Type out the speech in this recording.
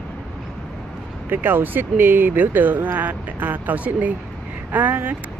Cái cầu Sydney, biểu tượng cầu Sydney.